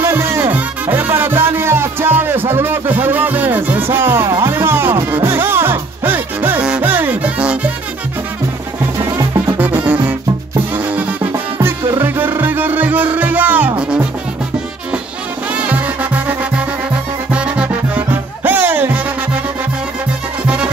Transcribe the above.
Allá para Tania Chávez, saludotes, saludotes. Eso, ánimo. ¡Hey, hey, hey, hey! Rico, rico, rico, rico, rico. ¡Hey!